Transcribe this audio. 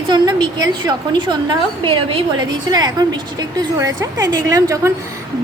জন্য বিকেল যখনই সন্ধ্যা হোক বেরোবেই বলে দিয়েছিল। আর এখন বৃষ্টিটা একটু ঝরেছে, তাই দেখলাম যখন।